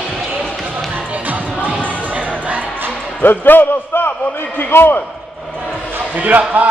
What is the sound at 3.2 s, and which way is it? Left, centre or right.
Speech, left.